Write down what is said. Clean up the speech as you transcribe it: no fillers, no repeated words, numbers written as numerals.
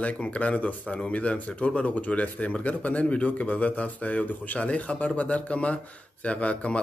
علیکم ګرانو دوستانو، امید لرم چې ټول به روغ جوړ یاستئ. ملګرو، په نن ویډیو کې به زه تاسو ته یو د خوشحالۍ خبر به درکړم چې هغه کومه.